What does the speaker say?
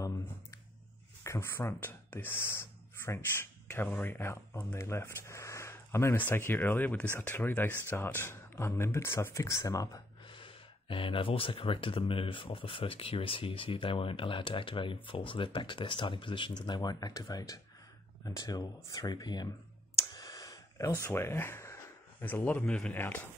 confront this French cavalry out on their left. I made a mistake here earlier with this artillery. They start unlimbered, so I've fixed them up. And I've also corrected the move of the first cuirassiers here. They weren't allowed to activate in full, so they're back to their starting positions and they won't activate until 3 p.m. Elsewhere, there's a lot of movement out.